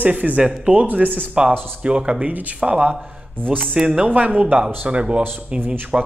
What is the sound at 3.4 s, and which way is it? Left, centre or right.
Speech, right.